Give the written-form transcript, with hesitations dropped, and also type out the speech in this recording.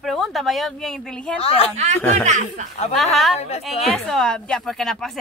Pregunta, mayor bien inteligente. Ajá, en eso, ya porque no pasé.